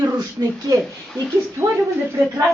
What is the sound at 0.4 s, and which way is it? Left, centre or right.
Speech, right.